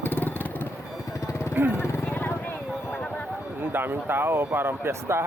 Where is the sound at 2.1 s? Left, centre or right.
Left.